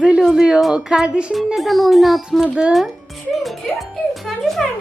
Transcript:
Güzel oluyor. Kardeşini neden oynatmadın? Çünkü ilk önce ben